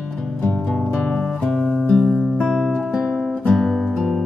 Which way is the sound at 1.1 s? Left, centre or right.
Centre.